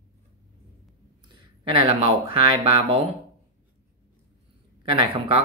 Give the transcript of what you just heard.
Cái này là 1 2 3 4. Cái này không có.